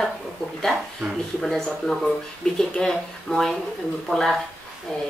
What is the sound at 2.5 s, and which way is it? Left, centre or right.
Speech, centre.